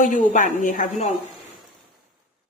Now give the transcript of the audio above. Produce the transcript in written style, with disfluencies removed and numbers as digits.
อยู่บ้านนี่ค่ะพี่น้อง